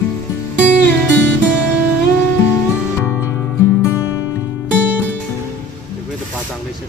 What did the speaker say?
Ibu itu pasang listrik.